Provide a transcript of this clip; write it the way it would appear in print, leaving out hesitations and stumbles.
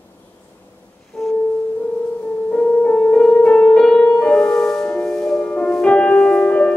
(no speech)